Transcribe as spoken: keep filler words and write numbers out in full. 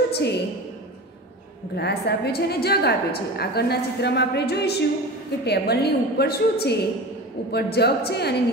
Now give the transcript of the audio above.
છે? ગ્લાસ આપ્યો છે અને જગ આપ્યો છે. આગળના ચિત્રમાં આપણે જોઈશું કે ટેબલની ઉપર શું છે? ઉપર જગ છે અને.